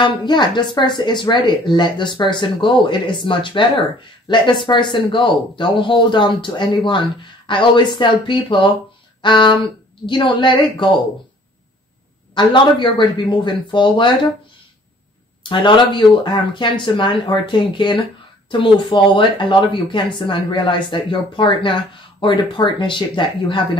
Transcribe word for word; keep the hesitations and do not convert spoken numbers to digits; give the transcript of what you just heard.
Um, yeah, this person is ready. Let this person go. It is much better. Let this person go. Don't hold on to anyone. I always tell people, um, you know, let it go. A lot of you are going to be moving forward. A lot of you, um, Cancer man, are thinking to move forward. A lot of you Cancer man realize that your partner or the partnership that you have in